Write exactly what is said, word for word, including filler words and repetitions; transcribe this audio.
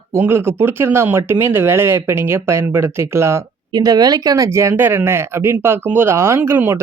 உங்களுக்கு புடிச்சிருந்தா மட்டுமே இந்த வேலைவாய்ப்பை நீங்க பயன்படுத்திக்கலாம். இந்த வேலைக்கான ஜெண்டர் என்ன அப்படின்னு பார்க்கும்போது ஆண்கள் மட்டும்.